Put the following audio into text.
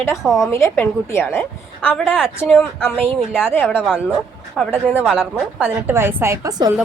ഹോമിലെ പെൺകുട്ടിയാണ്. അവിടെ അച്ഛനും അമ്മയും ഇല്ലാതെ അവിടെ വന്നു. അവിടെ നിന്ന് വളർന്നു. 18 വയസ്സായപ്പോൾ സ്വന്തം.